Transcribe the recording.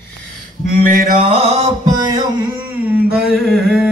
मेरा पैगंबर।